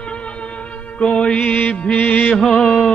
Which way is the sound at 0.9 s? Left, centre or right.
Left.